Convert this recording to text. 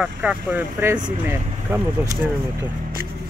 Kako je prezime? Kamo da snimimo to?